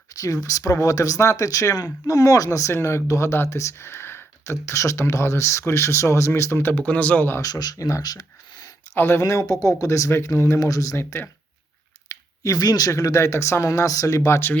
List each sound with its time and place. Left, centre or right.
0.1 s speech: left
2.8 s speech: left
7.4 s speech: left
9.0 s speech: left
9.2 s speech: left
9.8 s speech: left
10.1 s speech: left
11.1 s speech: left
12.0 s a sound: left
12.9 s speech: left
14.3 s speech: left